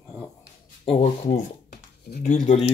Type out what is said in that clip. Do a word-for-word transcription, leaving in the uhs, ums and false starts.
On recouvre d'huile d'olive.